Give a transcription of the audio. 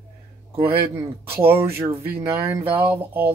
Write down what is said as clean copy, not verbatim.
Go ahead and close your V9 valve all